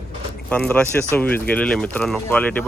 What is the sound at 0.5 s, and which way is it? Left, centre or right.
Speech, centre.